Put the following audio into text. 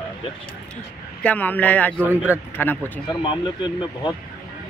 अध्यक्ष। क्या मामला है आज गोविंदपुरा थाना पहुंचे? सर मामले तो इनमें बहुत